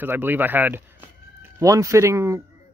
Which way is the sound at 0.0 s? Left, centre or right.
Right.